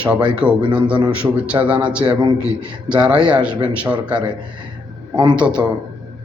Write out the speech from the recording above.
সবাইকে অভিনন্দন ও শুভেচ্ছা জানাচ্ছি এবং কি যারাই আসবেন সরকারে অন্তত।